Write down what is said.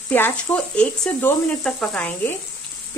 प्याज को 1 से 2 मिनट तक पकाएंगे।